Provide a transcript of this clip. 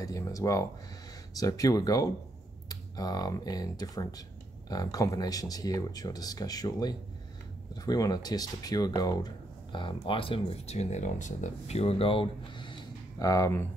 Palladium as well. So pure gold and different combinations here, which I'll discuss shortly. But if we want to test a pure gold item, we've turned that onto the pure gold.